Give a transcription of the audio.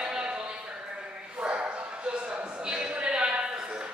Only for grooming, right? Correct, just on the subject. You put it on for.